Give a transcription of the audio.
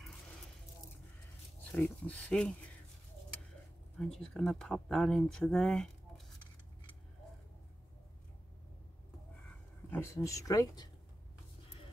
So you can see, I'm just going to pop that into there, nice and straight.